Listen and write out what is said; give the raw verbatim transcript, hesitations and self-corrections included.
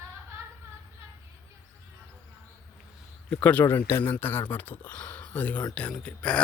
ఇక్కడ చూడండి టెన్ ఎంత కనపడుతుందో. అదిగోండి టెన్కి.